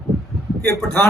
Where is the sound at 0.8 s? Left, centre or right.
Centre.